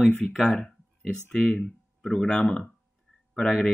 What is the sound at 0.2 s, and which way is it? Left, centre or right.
Speech, centre.